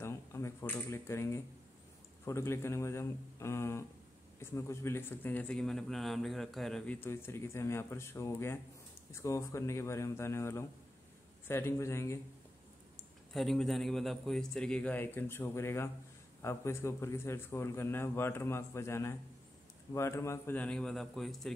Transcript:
हूँ। हम एक फ़ोटो क्लिक करेंगे। फ़ोटो क्लिक करने के बाद हम इसमें कुछ भी लिख सकते हैं, जैसे कि मैंने अपना नाम लिख रखा है रवि, तो इस तरीके से हम यहाँ पर शो हो गया है। इसको ऑफ करने के बारे में बताने वाला हूँ। सेटिंग पर जाएंगे। सेटिंग पर जाने के बाद आपको इस तरीके का आइकन शो करेगा। आपको इसके ऊपर की साइड स्क्रॉल करना है, वाटर मार्क पर जाना है। वाटर मार्क पर जाने के बाद आपको इस तरीके।